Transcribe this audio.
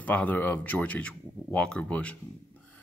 Father of George H. Walker Bush.